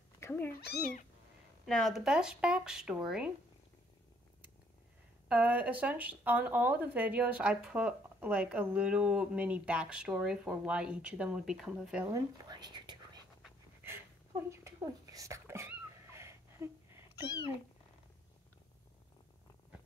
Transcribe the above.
Come here, come here. Now, the best backstory, essentially, on all the videos, I put like a little mini backstory for why each of them would become a villain. What are you doing? What are you doing? Stop it. Don't worry.